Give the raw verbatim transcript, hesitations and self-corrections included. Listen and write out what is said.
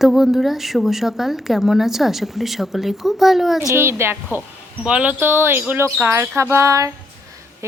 তো বন্ধুরা, শুভ সকাল, কেমন আছো? আশা করি সকলে খুব ভালো আছো। এই দেখো, বলো তো এগুলো কার খাবার?